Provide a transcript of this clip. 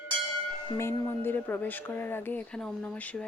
Main মন্দিরে প্রবেশ করার আগে এখানে ওম নমঃ শিবায়।